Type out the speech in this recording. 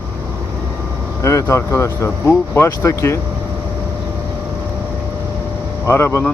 Evet arkadaşlar, bu baştaki arabanın